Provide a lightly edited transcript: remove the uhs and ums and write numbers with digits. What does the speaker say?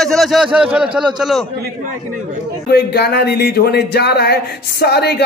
चलो चलो चलो चलो चलो चलो। एक गाना रिलीज होने जा रहा है। सारे।